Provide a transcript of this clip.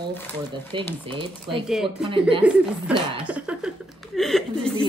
For the things, eh? It's like, what kind of nest is that?